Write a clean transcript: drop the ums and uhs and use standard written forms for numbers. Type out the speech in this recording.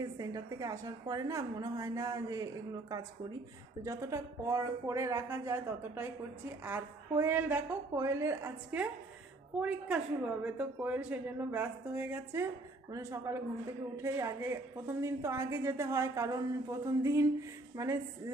Centre থেকে আসার পরে না মনে হয় না যে এগুলো কাজ করি, তো যতটা করে রাখা যায় ততটাই করছি। আর কোয়েল দেখো, কোয়েলের আজকে পরীক্ষা শুরু হবে, তো কোয়েল সেই জন্য ব্যস্ত হয়ে গেছে। মানে সকালে ঘুম থেকে উঠেই আগে, প্রথম দিন তো আগে যেতে হয়, কারণ প্রথম দিন মানে।